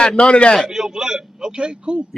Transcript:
None of that. Your blood. Okay, cool.